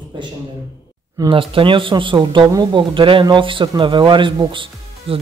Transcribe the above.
Успешен ден! Настанил съм се удобно благодарение на офисът на Velaris Books. За